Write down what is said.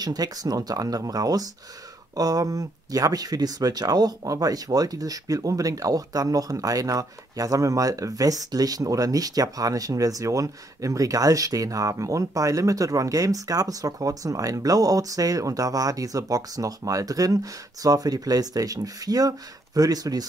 Texten unter anderem raus. Die habe ich für die Switch auch, aber ich wollte dieses Spiel unbedingt auch dann noch in einer, ja sagen wir mal, westlichen oder nicht japanischen Version im Regal stehen haben. Und bei Limited Run Games gab es vor kurzem einen Blowout Sale und da war diese Box nochmal drin. Zwar für die PlayStation 4, würde ich es für die